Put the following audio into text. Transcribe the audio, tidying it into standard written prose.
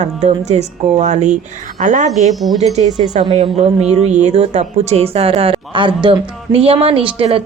అర్థం చేసుకోవాలి. అలాగే పూజ చేసే సమయంలో మీరు ఏదో తప్పు చేశారు అర్థం. నియమ నిష్టలతో.